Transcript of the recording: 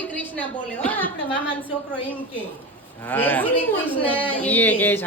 કૃષ્ણ બોલે હો, આપણા મામાનો છોકરો એમ કે. જય શ્રી કૃષ્ણ એમ કે. ઈ કે.